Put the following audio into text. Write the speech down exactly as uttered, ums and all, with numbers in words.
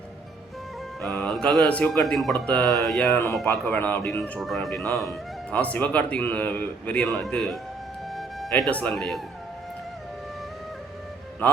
அதுக்காக சிவகார்த்திகேயன் படத்தை ஏன் நம்ம பார்க்க வேணாம் அப்படின்னு சொல்கிறேன் அப்படின்னா, நான் சிவகார்த்திகேயன் வெறியெல்லாம் இது ஹேட்டர்ஸ்லாம் கிடையாது. நான்.